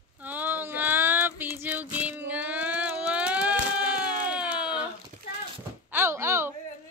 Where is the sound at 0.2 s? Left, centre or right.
Centre.